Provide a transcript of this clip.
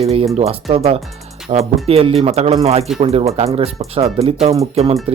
ಎಂದು ಹಸ್ತದ ಬುಟ್ಟಿಯಲ್ಲಿ ಮತಗಳನ್ನು ಹಾಕಿಕೊಂಡಿರುವ ಕಾಂಗ್ರೆಸ್ ಪಕ್ಷ ದಲಿತ ಮುಖ್ಯಮಂತ್ರಿ.